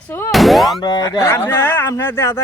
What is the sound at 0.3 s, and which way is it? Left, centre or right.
Boing, centre.